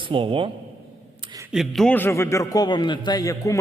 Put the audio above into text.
Слово і дуже вибірковим на те, яку ми